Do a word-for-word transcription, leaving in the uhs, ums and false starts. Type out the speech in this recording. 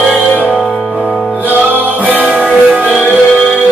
Love every day.